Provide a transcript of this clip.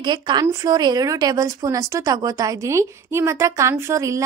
Cornflour 2 table spoon ಅಷ್ಟು ತಗೋತಾ ಇದ್ದೀನಿ. ನಿಮ್ಮ ಹತ್ರ ಕಾರ್ನ್ಫ್ಲೋರ್ ಇಲ್ಲ.